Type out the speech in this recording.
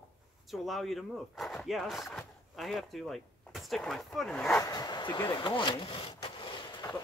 to allow you to move. Yes, I have to like stick my foot in there to get it going, but